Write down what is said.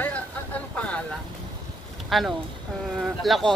Ay, anong pangalan? Ano? Lacoste.